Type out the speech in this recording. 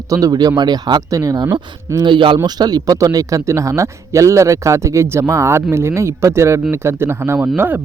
ಮತ್ತೊಂದು ವಿಡಿಯೋ ಮಾಡಿ ಹಾಕ್ತೀನಿ ನಾನು. ಆಲ್ಮೋಸ್ಟ್ ಅಲ್ಲಿ 21ನೇ ಕಂತಿನ ಹಣ ಎಲ್ಲರ ಖಾತೆಗೆ ಜಮಾ ಆದಮೇಲೆ 22ನೇ ಕಂತಿನ ಹಣವನ್ನು.